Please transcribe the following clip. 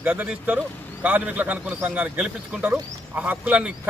గద్దెదిస్తారు, కార్మికులకు అనుకున్న సంఘాన్ని గెలిపించుకుంటారు. ఆ హక్కులన్నీ.